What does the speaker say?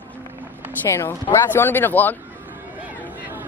Channel. Raph, you want to be in a vlog?